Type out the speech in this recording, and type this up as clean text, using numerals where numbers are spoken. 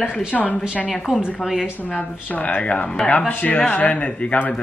אלך לישון ושאני אקום זה כבר יהיה 24 שעות. גם כשהיא יושנת, היא גם.